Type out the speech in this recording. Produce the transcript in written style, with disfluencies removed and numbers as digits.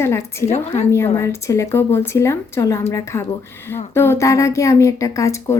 লাগছিল। আমি আমার ছেলেকেও বলছিলাম চলো আমরা খাবো। তো তার আগে আমি একটা কাজ।